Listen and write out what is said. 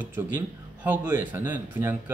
쪽인 허그에서는 분양가